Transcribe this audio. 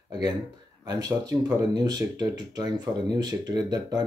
Again, I'm searching for a new sector to trying for a new sector. At that time,